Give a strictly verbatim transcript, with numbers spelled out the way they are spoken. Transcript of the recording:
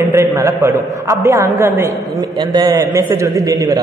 Dendrite மேலே படும். அப்படியே அங்கே அந்த அந்த மெசேஜ் வந்து டெலிவர்.